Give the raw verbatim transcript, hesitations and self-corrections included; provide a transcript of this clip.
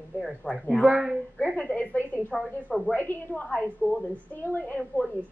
Embarrassed right now. Right. Griffith is facing charges for breaking into a high school, then stealing an employee's